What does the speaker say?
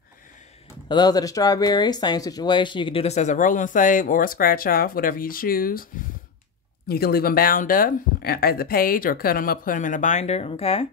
So those are the strawberries. Same situation. You can do this as a roll and save or a scratch off, whatever you choose. You can leave them bound up as a page or cut them up, put them in a binder, okay?